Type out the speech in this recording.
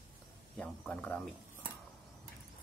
yang bukan keramik.